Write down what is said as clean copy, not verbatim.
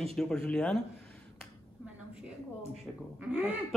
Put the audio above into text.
A gente deu pra Juliana. Mas não chegou. Não chegou.